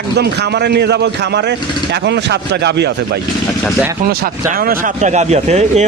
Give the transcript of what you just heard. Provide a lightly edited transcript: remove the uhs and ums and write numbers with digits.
একদম খামারে নিয়ে যাবো, খামারে এখনো 7টা গাভী আছে ভাই। আচ্ছা আচ্ছা, এখনো 7টা? এখনো 7টা গাভী আছে। এ।